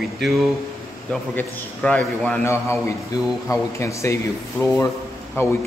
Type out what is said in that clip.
We do. Don't forget to subscribe if you want to know how we do, how we can save your floor, how we